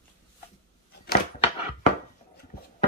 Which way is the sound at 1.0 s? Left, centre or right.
Left.